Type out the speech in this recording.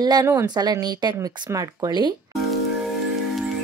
ಎಲ್ಲನೂ ಒಂದ್ಸಲ ನೀಟಾಗಿ ಮಿಕ್ಸ್ ಮಾಡ್ಕೊಳ್ಳಿ.